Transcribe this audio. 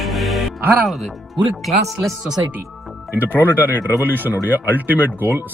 ஆறாவது, ஒரு classless society. இந்த ப்ரோலட்டாரியேட் ரெவல்யூஷனுடைய அல்டிமேட் கோல்.